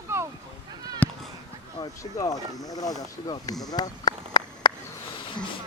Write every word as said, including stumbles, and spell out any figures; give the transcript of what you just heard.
Oj, przygotuj, moja droga, przygotuj, dobra?